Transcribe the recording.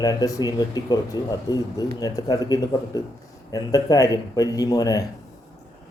Scene വെട്ടിക്കുറച്ചു, അത് ഇത് ഇങ്ങനത്തെ കഥയ്ക്ക് എന്ന് പറഞ്ഞിട്ട് എന്താ കാര്യം പല്ലി മോനെ?